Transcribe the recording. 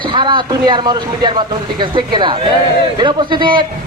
সারা দুনিয়ার মানুষ মিডিয়ার মাধ্যমে দেখেছে, ঠিক কিনা? উপস্থিতি।